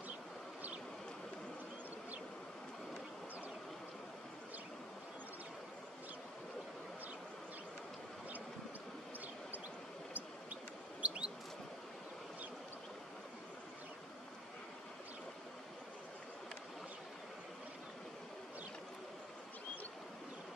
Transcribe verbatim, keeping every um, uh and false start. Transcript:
(no speech)